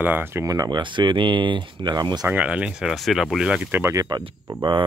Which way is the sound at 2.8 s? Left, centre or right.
Centre.